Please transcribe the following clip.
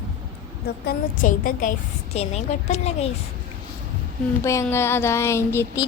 ഇതൊക്കെ ഒന്ന് ചെയ്ത ഗൈസ്, ചെയ്യുന്നതിന് കുഴപ്പമില്ല ഗൈസ്. ഇപ്പോൾ ഞങ്ങൾ അതാ ആൻറ്റി എത്തി.